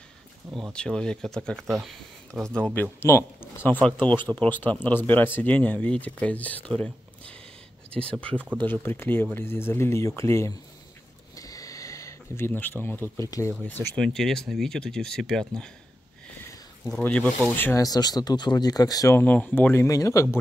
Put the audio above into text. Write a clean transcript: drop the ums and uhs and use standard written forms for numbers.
Вот, человек это как-то раздолбил. Но сам факт того, что просто разбирать сиденье, видите, какая здесь история. Здесь обшивку даже приклеивали, здесь залили ее клеем. Видно, что оно тут приклеивается. Что интересно, видите вот эти все пятна? Вроде бы получается, что тут вроде как все оно более-менее, ну как более.